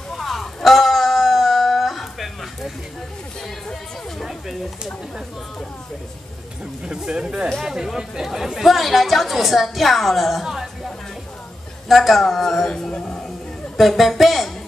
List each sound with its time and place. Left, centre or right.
0.1 s a sound: centre
4.2 s a sound: centre
6.9 s speech: centre
11.9 s speech: centre
12.6 s speech: centre
13.7 s speech: centre